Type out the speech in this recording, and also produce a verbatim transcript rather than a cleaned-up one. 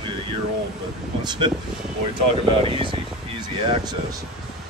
A year old, but once it, boy, talk about easy, easy access.